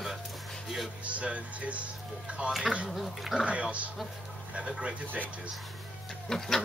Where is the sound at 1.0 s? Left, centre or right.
Right.